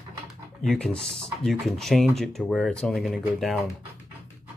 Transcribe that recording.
You can change it to where it's only going to go down.